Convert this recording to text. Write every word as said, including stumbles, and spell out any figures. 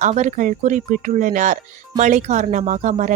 அவர்கள் குறிப்பிட்டுள்ளனர். மழை காரணமாக மர